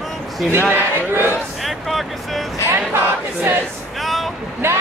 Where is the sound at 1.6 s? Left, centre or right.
Centre.